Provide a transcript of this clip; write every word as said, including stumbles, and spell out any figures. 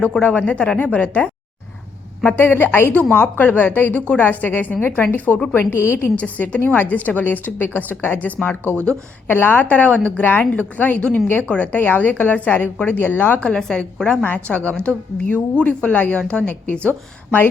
ಕೂಡ ಒಂದೇ ಥರನೇ ಬರುತ್ತೆ. ಮತ್ತೆ ಇದರಲ್ಲಿ ಐದು ಮಾಪ್ಗಳು ಬರುತ್ತೆ. ಇದು ಕೂಡ ಅಷ್ಟೇ ಗೈಸ್, ನಿಮಗೆ twenty four to twenty eight inches ಇರುತ್ತೆ. ನೀವು ಅಡ್ಜಸ್ಟಬಲ್, ಎಷ್ಟಕ್ಕೆ ಬೇಕು ಅಷ್ಟಕ್ಕೆ ಅಡ್ಜಸ್ಟ್ ಮಾಡ್ಕೋಬೋದು. ಎಲ್ಲ ಥರ ಒಂದು ಗ್ರ್ಯಾಂಡ್ ಲುಕ್ ಇದು ನಿಮಗೆ ಕೊಡುತ್ತೆ. ಯಾವುದೇ ಕಲರ್ ಸ್ಯಾರಿಗೂ ಕೂಡ, ಇದು ಎಲ್ಲ ಕಲರ್ ಸ್ಯಾರಿಗೂ ಕೂಡ ಮ್ಯಾಚ್ ಆಗೋವಂಥ ಬ್ಯೂಟಿಫುಲ್ ಆಗಿರುವಂಥ neck piece. Multi.